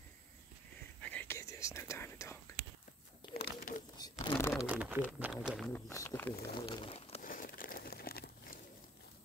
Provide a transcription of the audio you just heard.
I gotta get this, no time to talk. Okay, I gotta move these. Cleaned out a little bit now. I gotta move these stickers out of the way.